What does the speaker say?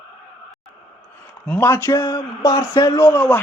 Maça Barcelona.